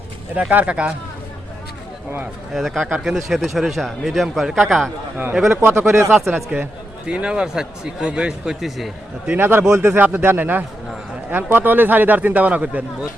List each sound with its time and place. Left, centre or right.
0.5 s speech: centre
2.5 s speech: centre
5.5 s speech: right
6.3 s speech: right
7.1 s a man's voice: centre
9.4 s speech: right